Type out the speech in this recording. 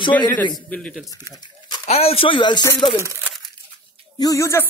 Show anything. Bill details. I'll show you. I'll show you the bill. You just.